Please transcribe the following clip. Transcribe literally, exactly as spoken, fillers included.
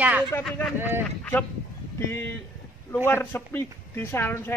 Ya, tapi kan sep- di luar sepi, di salon saya.